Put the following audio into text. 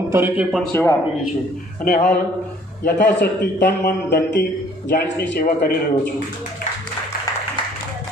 તરીકે પણ સેવા આપેલી છે અને હાલ યથાશક્તિ તન મન ધનથી જાયન્ટ્સની સેવા કરી રહ્યો છું.